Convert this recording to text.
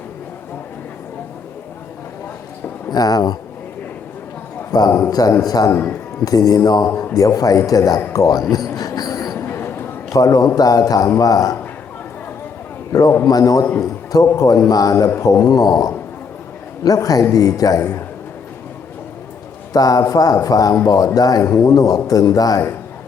อ้าว ฟังสั้นๆ ทีนี้เนาะ เดี๋ยวไฟจะดับก่อน พอหลวงตาถามว่า โลกมนุษย์ทุกคนมาแล้วผมหงอก แล้วใครดีใจ ตาฝ้าฟางบอดได้ หูหนวกตึงได้